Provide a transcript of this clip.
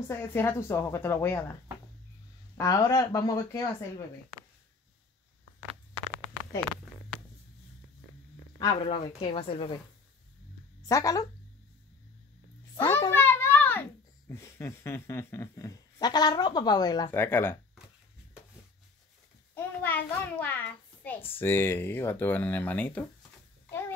Cierra tus ojos que te lo voy a dar. Ahora vamos a ver qué va a hacer el bebé. Ten. Ábrelo a ver qué va a hacer el bebé. Sácalo. Sácalo. ¡Un balón! Saca la ropa para verla. Sácala. Un balón va a hacer. Sí, va a tener un hermanito.